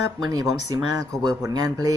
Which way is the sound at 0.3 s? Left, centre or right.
Right.